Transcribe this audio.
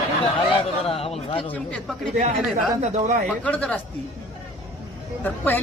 चिमटे पकडी उद्या नाही अजितदादांचा दौरा आहे. पकड जर असती तर पहिले.